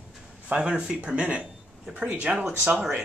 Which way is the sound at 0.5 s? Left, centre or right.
Centre.